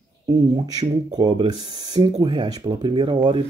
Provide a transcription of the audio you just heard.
O último cobra R$ 5 pela primeira hora e